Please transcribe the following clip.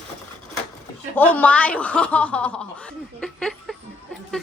Oh my.